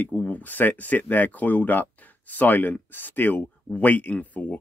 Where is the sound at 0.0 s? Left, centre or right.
Left.